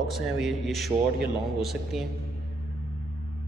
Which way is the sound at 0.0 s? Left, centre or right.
Centre.